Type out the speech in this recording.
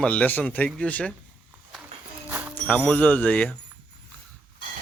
Lesson થઈ ગયું છે? આમ જો જઈએ.